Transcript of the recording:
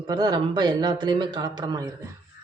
இப்போ தான் ரொம்ப எல்லாத்துலேயுமே கலப்படமாயிருது.